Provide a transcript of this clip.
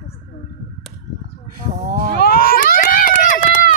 Shot.